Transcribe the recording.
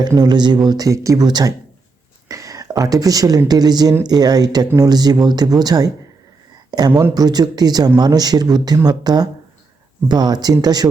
Technology বলতে কী বোঝায়? Artificial intelligence AI technology বলতে বোঝায় এমন প্রযুক্তি যা মানুষের বুদ্ধিমত্তা বা চিন্তা।